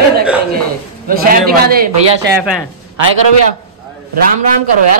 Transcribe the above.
रखेंगे। तो शेफ दिखा दे भैया, शेफ हैं। हाय करो भैया, राम राम करो यार।